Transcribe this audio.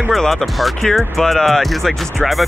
We're allowed to park here, but he was like, just drive up.